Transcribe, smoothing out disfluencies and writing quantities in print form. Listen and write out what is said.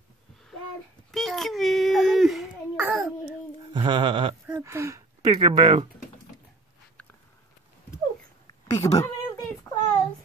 Dad, Peekaboo. Peekaboo. Peekaboo. Remove these clothes.